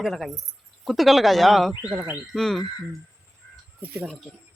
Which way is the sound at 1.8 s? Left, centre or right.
Right.